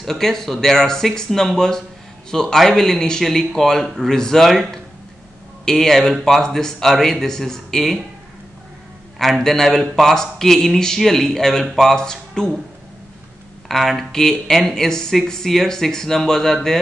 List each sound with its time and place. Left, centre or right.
0.0 s speech: centre
9.2 s a man's voice: centre
13.7 s speech: centre